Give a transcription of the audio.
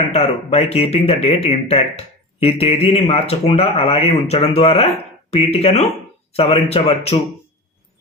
అంటారు. By keeping the date intact. ఈ తేదీని మార్చకుండా అలాగే ఉంచడం ద్వారా పీఠికను సవరించవచ్చు.